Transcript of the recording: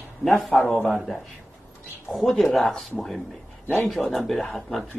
نه فراوردش. خود رقص مهمه، نه اینکه آدم بره حتما توی.